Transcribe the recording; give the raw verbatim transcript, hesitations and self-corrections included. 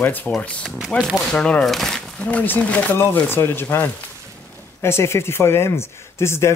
Wedsports. Wedsports are another, they don't really seem to get the love outside of Japan. S A fifty-five M's. This is definitely